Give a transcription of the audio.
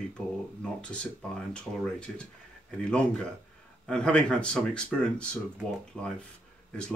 People not to sit by and tolerate it any longer. And having had some experience of what life is